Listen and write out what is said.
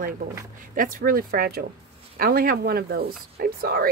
Label. That's really fragile. I only have one of those. I'm sorry.